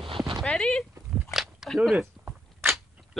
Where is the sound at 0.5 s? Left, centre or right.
Centre.